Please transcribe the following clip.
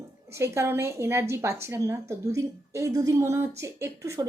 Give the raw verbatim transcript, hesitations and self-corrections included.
সেই কারণে এনার্জি পাচ্ছিলাম না। তো দুদিন, এই দুদিন মনে হচ্ছে একটু শরীর।